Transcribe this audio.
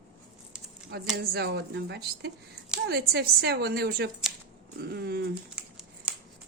Один за одним, бачите? Ну, але це все вони вже.